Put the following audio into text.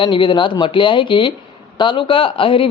निवेदनात म्हटले आहे की तालुका अहेरी.